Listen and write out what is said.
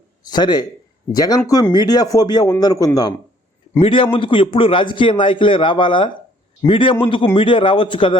సరే, జగన్కు media phobia ఉందనుకుందాం. మీడియా ముందుకు ఎప్పుడు రాజకీయ నాయకులే రావాలా? మీడియా ముందుకు మీడియా రావచ్చు కదా.